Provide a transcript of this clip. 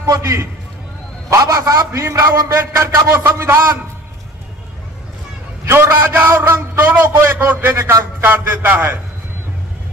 को दी। बाबा साहब भीमराव अंबेडकर का वो संविधान जो राजा और रंक दोनों को एक वोट देने का अधिकार देता है।